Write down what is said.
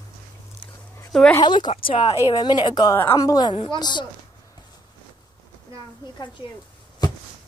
There were a helicopter out here a minute ago, ambulance. One touch. No, you can shoot.